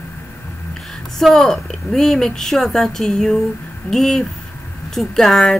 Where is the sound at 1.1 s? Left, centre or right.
Centre.